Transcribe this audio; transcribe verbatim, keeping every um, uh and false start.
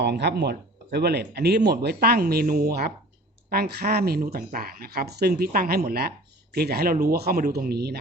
องครับหมวด favorite อันนี้หมวดไว้ตั้งเมนูครับ ตั้งค่าเมนูต่างๆนะครับ ซึ่งพี่ตั้งให้หมดแล้ว เพียงแต่ให้เรารู้ว่าเข้ามาดูตรงนี้นะ